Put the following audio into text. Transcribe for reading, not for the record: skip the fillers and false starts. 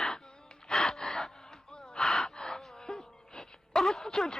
Orospu çocuğu!